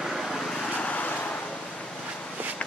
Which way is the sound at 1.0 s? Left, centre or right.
Left.